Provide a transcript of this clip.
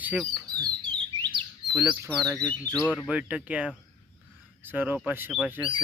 Pullups मारायचे, जोर बैठक या सर्व 500 500.